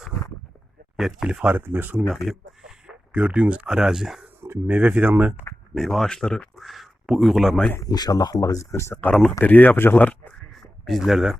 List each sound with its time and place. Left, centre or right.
0.9 s speech: centre; by 2.0 s right
2.2 s speech: centre
4.4 s speech: right
5.7 s speech: centre
7.8 s speech: left
8.7 s speech: left
9.4 s speech: left
10.5 s a sound: centre